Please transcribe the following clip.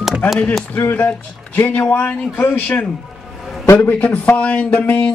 And it is through that genuine inclusion that we can find the means.